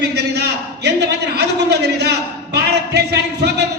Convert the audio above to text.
మీకు తెలీదా? ఎంతమందిని ఆదుకుందో తెలీదా? భారతదేశానికి స్వాతంత్రం.